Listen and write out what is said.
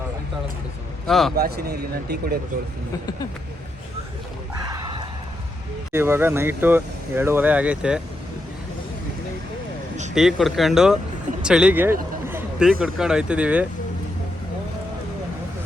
ಹಾಂ. ಬಾಚಿನೇ ಇಲ್ಲಿ, ನಾನು ಟೀ ಕುಡಿಯೋದು ತೋರಿಸ್ತೀನಿ. ಇವಾಗ ನೈಟು 2:30 ಆಗೈತೆ. ಟೀ ಕುಡ್ಕೊಂಡು, ಚಳಿಗೆ ಟೀ ಕುಡ್ಕೊಂಡು ಹೋಯ್ತಿದೀವಿ.